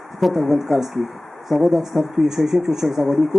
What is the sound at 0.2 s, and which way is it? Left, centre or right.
Speech, centre.